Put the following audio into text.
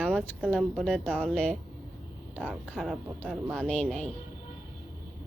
নামাজ কালাম পড়ে তাহলে তার খারাপতার মানেই নাই।